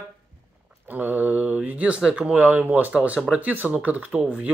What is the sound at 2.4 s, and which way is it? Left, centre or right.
Speech, right.